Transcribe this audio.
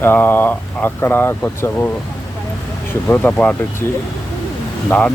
అక్కడ కొంచెము శుభ్రత పాటించి.